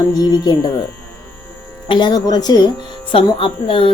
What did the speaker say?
ജീവിക്കേണ്ടത്. അല്ലാതെ കുറച്ച്.